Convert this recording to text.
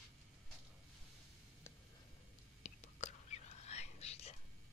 И погружаешься.